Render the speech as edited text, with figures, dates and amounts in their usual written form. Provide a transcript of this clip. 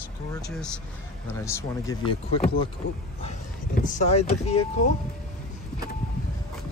Gorgeous. And I just want to give you a quick look inside the vehicle.